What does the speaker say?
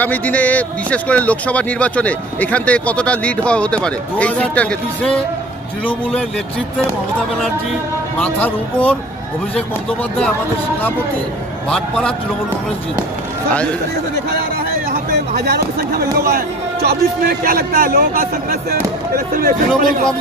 আগামী দিনে বিশেষ করে লোকসভা নির্বাচনে এখান থেকে কতটা লিড হওয়া হতে পারে এই সিটটাকে? 2024-এ তৃণমূলের নেতৃত্বে মমতা ব্যানার্জি মাথার উপর, অভিষেক বন্দ্যোপাধ্যায় আমাদের সেনাপতি, ভাটপাড়া তৃণমূল কংগ্রেস জিতবে। जिस तरीके से देखा जा रहा है, यहाँ पे हजारों की संख्या में लोग आए। 24 में क्या लगता है, लोगों का संघर्ष से इलेक्शन में इफेक्ट तृणमूल पड़ेगा?